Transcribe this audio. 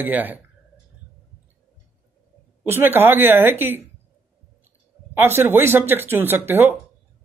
गया है। उसमें कहा गया है कि आप सिर्फ वही सब्जेक्ट चुन सकते हो।